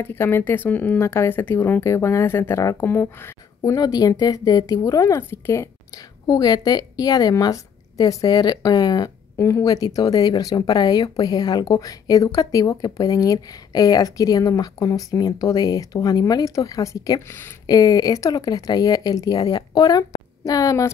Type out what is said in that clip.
Prácticamente es una cabeza de tiburón que van a desenterrar como unos dientes de tiburón, así que juguete, y además de ser un juguetito de diversión para ellos, pues es algo educativo que pueden ir adquiriendo más conocimiento de estos animalitos. Así que esto es lo que les traía el día de ahora. Nada más.